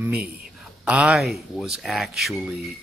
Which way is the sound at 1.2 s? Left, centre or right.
Centre.